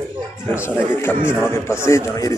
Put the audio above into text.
di persone che camminano, che passeggiano. Ieri